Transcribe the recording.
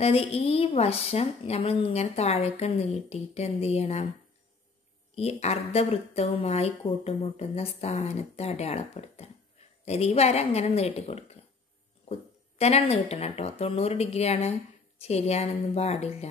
അതായത് ഈ വശം നമ്മളിങ്ങനെ താഴേക്ക് നീട്ടിയിട്ട് എന്ത് ചെയ്യണം? ഈ അർദ്ധവൃത്തവുമായി കൂട്ടുമുട്ടുന്ന സ്ഥാനത്ത് അടയാളപ്പെടുത്തണം. അതായത് ഈ വര അങ്ങനെ നീട്ടി കൊടുക്കുക, കുത്തനെ നീട്ടണം കേട്ടോ. 90 ഡിഗ്രിയാണ്, ശരിയാനൊന്നും പാടില്ല.